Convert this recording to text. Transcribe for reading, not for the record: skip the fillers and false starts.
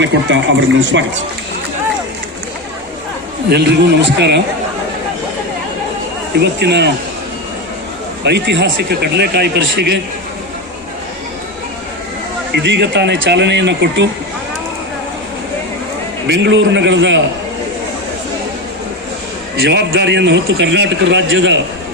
ಕೊಡ್ತಾ ಅವರನ್ನು ಸ್ವಾಗತಿಸಿ. ಎಲ್ರಿಗೂ ನಮಸ್ಕಾರ. ಇವತ್ತಿನ ಐತಿಹಾಸಿಕ ಕಡಲೆಕಾಯಿ ಪರಿಷೆಗೆ ಇದೀಗ ತಾನೇ ಚಾಲನೆಯನ್ನು ಕೊಟ್ಟು ಬೆಂಗಳೂರು ನಗರದ ಜವಾಬ್ದಾರಿಯನ್ನು ಹೊತ್ತು ಕರ್ನಾಟಕ ರಾಜ್ಯದ.